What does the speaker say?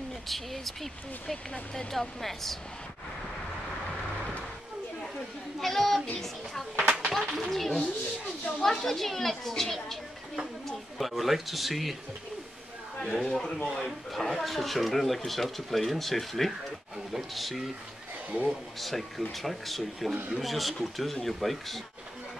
Community is people picking up their dog mess. Hello, PC Talk. What would you like to change in the community? I would like to see more parks for children like yourself to play in safely. I would like to see more cycle tracks so you can use your scooters and your bikes.